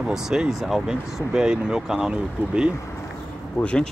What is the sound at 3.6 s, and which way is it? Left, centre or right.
Speech, centre.